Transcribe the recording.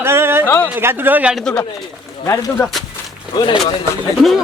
গাড়ি দুটো, গাড়ি দুটো, গাড়ি দুটো।